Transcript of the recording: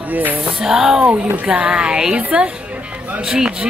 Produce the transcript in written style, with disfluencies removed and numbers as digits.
Yeah. So, you guys, GG.